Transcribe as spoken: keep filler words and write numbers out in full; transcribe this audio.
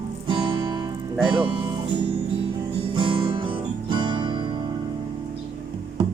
ได้ลูก